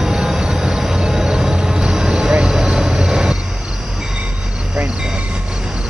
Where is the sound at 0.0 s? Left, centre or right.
Centre.